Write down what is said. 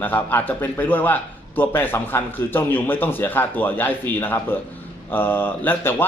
นะครับอาจจะเป็นไปด้วยว่าตัวแปรสำคัญคือเจ้านิวไม่ต้องเสียค่าตัวย้ายฟรีนะครับ และแต่ว่า